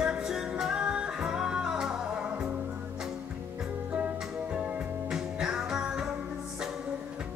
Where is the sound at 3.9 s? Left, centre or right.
Right.